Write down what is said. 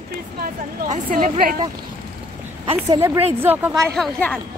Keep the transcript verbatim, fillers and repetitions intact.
An celebrate a, an celebrate zawk a vai ho hian.